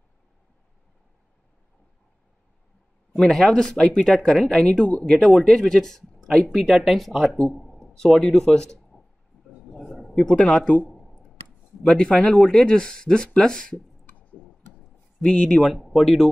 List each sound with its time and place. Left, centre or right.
3.2 s speech: centre
5.2 s speech: centre
9.6 s a sound: centre
10.1 s speech: centre
10.9 s a sound: centre
11.8 s speech: centre
15.2 s speech: centre
15.6 s speech: centre